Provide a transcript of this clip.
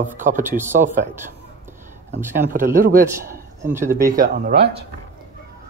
Copper 2 sulfate. I'm just going to put a little bit into the beaker on the right.